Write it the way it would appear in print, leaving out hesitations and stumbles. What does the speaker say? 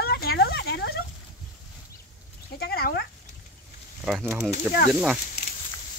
Đè lưới, đè lưới xuống. Để cho cái đầu đó. Rồi nó không chụp dính rồi.